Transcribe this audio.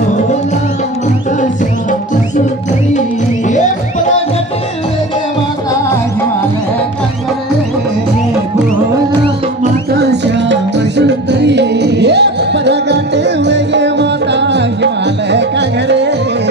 बोला माता श्याम सुंदरी। ये प्रगट वेगे माता हिमालय का घरे। जय बोला माता श्याम सुंदरी। ये प्रगट वेगे माता हिमालय का घरे।